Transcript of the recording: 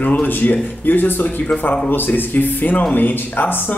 Tecnologia. E hoje eu estou aqui para falar para vocês que finalmente a